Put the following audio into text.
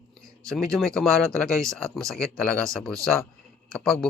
So medyo may kamahalan talaga guys at masakit talaga sa bulsa kapag.